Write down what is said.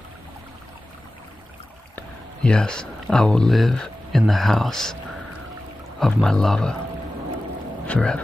Yes, I will live in the house of my lover forever.